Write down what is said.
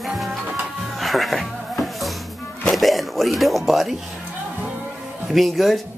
Hey Ben, what are you doing, buddy? You being good?